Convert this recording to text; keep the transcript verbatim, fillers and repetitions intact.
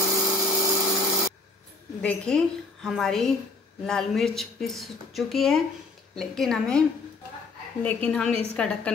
देखिए हमारी लाल मिर्च पिस चुकी है, लेकिन हमें लेकिन हम इसका ढक्कन।